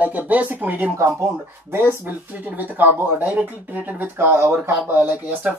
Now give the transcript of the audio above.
Like a basic medium compound, base will treated with directly treated with our like ester.